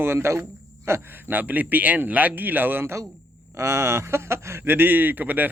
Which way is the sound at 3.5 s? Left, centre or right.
Right.